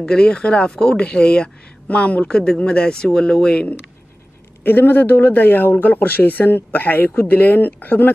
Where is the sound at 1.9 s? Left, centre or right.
Left.